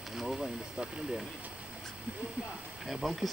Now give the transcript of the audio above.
É novo ainda, você tá aprendendo. É bom que